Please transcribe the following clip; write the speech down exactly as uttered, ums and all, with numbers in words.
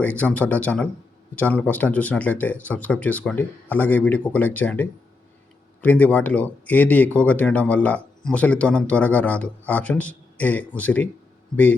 Exams అడ్డా channel. ఈ channel first time చూసినట్లయితే subscribe చేసుకోండి. అలాగే వీడియోకి ఒక లైక్ చేయండి. క్రింది వాటిలో ఏది ఎక్కువగా తినడం వల్ల ముసలితనం త్వరగా రాదు? ఆప్షన్స్: ఏ ఉసిరి, బి.